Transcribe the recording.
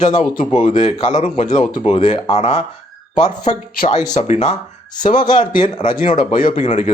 தான் ஒத்து போகுது, கலரும் கொஞ்சம் தான் ஒத்து போகுது. ஆனால் பர்ஃபெக்ட் சாய்ஸ் அப்படின்னா சிவகார்த்திகேயன் ரஜினியோட பயோபிக் நடிக்கிறது.